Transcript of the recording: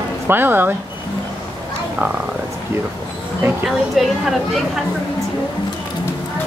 Smile, Ellie. Ah, that's beautiful. Thank you. Ellie, do I have a big hug from you too?